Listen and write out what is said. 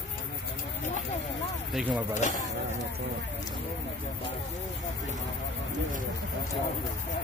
Thank you, my brother.